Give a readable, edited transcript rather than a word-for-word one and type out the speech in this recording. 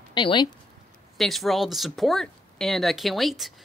Anyway, thanks for all the support, and I can't wait.